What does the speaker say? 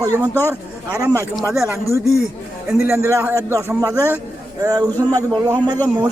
Hoiyé montor, añára maikor mazé elan gorí di, endilla endilla ek docor mazé, usor mazé, bollokor mazé,